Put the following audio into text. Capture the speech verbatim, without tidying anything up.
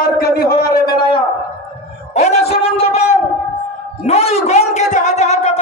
ᱠᱟᱹᱢᱤ ᱦᱚᱨᱟ ᱨᱮ ᱢᱮᱱᱟᱭᱟ᱾ ᱚᱱᱟ ᱥᱩᱢᱩᱝ ᱫᱚ ᱵᱟᱝ, ᱱᱩᱭ ᱜᱚᱢᱠᱮ ᱡᱟᱦᱟᱸ ᱡᱟᱦᱟᱸ ᱠᱟᱛᱷᱟ।